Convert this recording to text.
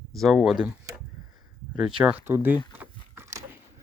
Заводимо. Рычаг туди.